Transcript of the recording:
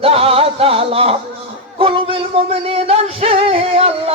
তাআলা কুলুবিল মুমিনিনা। আল্লাহ।